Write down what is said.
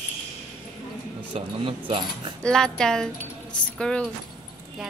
手那么脏。辣椒 screw.